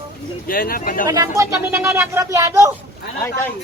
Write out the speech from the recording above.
Diyan na, Padampot kami na nga nagrabyado.